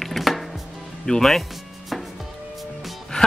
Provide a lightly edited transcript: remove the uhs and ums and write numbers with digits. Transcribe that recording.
อยู่ไหม